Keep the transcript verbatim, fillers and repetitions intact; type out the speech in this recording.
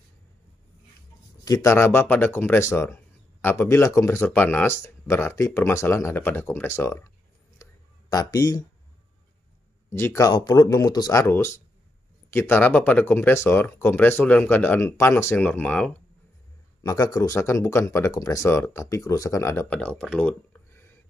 Kita raba pada kompresor. Apabila kompresor panas, berarti permasalahan ada pada kompresor. Tapi jika overload memutus arus, kita raba pada kompresor, kompresor dalam keadaan panas yang normal, maka kerusakan bukan pada kompresor, tapi kerusakan ada pada overload.